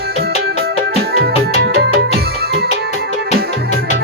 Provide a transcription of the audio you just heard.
(no speech)